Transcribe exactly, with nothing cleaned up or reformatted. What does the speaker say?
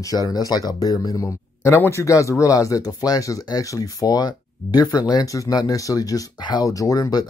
Shattering. That's like a bare minimum. And I want you guys to realize that the Flash has actually fought different Lancers, not necessarily just Hal Jordan, but